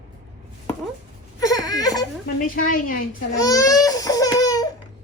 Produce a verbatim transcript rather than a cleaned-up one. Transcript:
มันไม่ใช่ไงสแลมมันต้อง